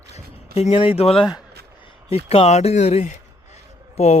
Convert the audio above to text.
ഇങ്ങനെ ഇതുപോലെ ഈ കാട് കയറി.